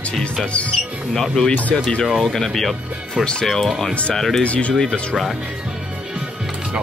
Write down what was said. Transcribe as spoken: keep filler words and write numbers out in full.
Tees that's not released yet. These are all gonna be up for sale on Saturdays usually, this rack.